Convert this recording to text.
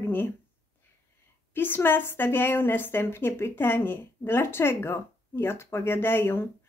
Pisma stawiają następnie pytanie, dlaczego? I odpowiadają.